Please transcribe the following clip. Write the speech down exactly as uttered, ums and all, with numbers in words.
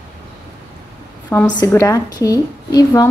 Vamos segurar aqui e vamos.